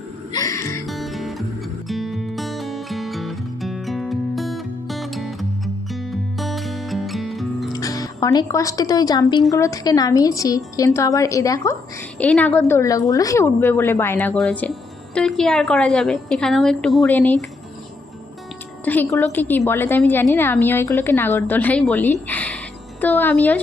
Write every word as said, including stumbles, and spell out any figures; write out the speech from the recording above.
অনেক কষ্টে তো ওই জাম্পিংগুলো থেকে নামিয়েছি, কিন্তু আবার এ দেখো এই নাগরদোল্লাগুলোই উঠবে বলে বায়না করেছে। তো কি আর করা যাবে, এখানেও একটু ঘুরে নিক। তো এগুলোকে কি বলে তো আমি জানি না, আমিও এগুলোকে নাগরদোলাই বলি। তো আমিও।